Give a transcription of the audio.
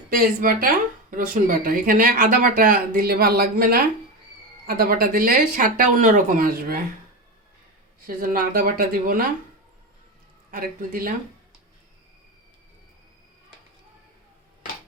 পেঁয়াজ বাটা, রসুন বাটা। এখানে আদা বাটা দিলে ভালো লাগবে না, আদা বাটা দিলে স্বাদটা অন্যরকম আসবে, সেজন্য আদা বাটা দিব না। আর একটু দিলাম।